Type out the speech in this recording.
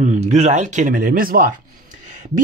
Güzel kelimelerimiz var.